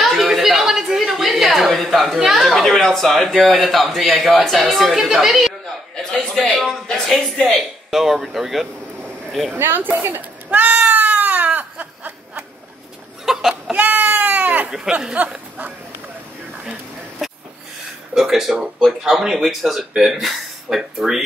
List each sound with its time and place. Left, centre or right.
0.2 s a sound: centre
2.4 s speech: centre
6.1 s speech: centre
7.9 s speech: centre
9.6 s cat: right
13.2 s a sound: centre
13.7 s speech: right
14.7 s speech: centre
15.1 s speech: right
18.1 s speech: centre